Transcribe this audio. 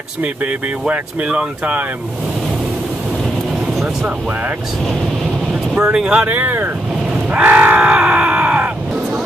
Wax me, baby. Wax me long time. That's not wax. It's burning hot air. Ah!